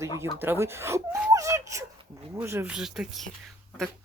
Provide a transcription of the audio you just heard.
Даю їм трави. Боже, вже ж такі. Так.